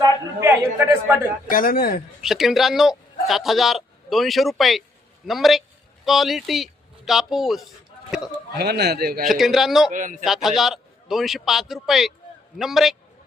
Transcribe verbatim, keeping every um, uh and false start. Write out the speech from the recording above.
साठ रुपया व्यंकटेश पाटील. शेतकरी मित्रांनो, सात हजार दोनशे रुपये, नंबर एक क्वालिटी कापूस. हो ना, ते काय. शेतकरी मित्रांनो, सात हजार दोनशे पाच रुपये, नंबर एक.